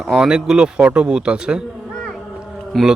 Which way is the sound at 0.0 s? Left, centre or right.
Centre.